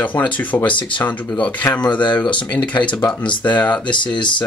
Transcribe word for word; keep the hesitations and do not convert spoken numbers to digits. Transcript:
one oh two four by six hundred, we've got a camera there, we've got some indicator buttons there. This is